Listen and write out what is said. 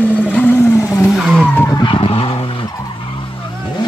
(no speech)